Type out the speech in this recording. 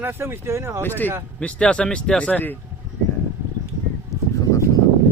মিষ্টি। মিষ্টি আছে, মিষ্টি আছে। মিষ্টি। হ্যাঁ। সুন্দর, সুন্দর।